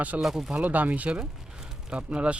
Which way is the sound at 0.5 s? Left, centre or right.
Right.